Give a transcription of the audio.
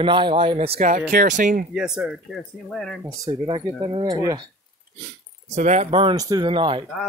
Night light, and it's got kerosene? Yes, sir. Kerosene lantern. Let's see, did I get that in there? Yeah. So that burns through the night.